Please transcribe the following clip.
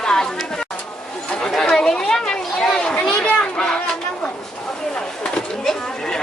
เหมือนในเรื่องอันนี้เลย อันนี้เรื่องเรื่องเหมือน